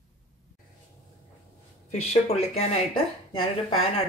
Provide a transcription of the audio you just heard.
Fish പൊള്ളിക്കാനായിട്ട് ഞാനൊരു pan.